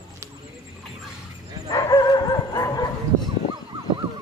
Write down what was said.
(no speech)